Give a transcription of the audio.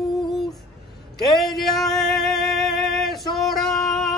Que ya es hora.